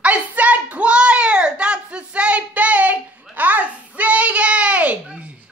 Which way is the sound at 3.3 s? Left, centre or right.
Right.